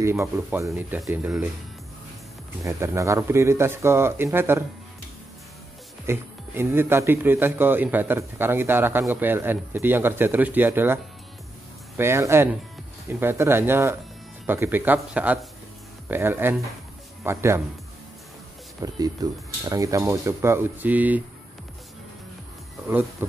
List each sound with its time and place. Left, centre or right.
0.0 s a man's voice: centre
2.6 s a man's voice: centre
6.0 s a man's voice: centre
12.0 s a man's voice: centre
18.8 s a man's voice: centre